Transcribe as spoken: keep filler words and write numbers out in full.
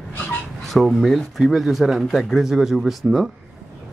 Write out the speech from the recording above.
So male female చూసారా ఎంత అగ్రెసివ్గా చూపిస్తుందో.